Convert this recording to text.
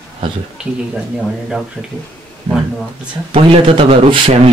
हजुर। के के गर्ने भनेर डाक्टरले भन्नुभएको छ। पहिला त तपाईँहरू फ्यामिली।